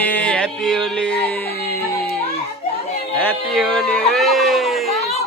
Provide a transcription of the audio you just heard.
Happy Holi, happy Holi.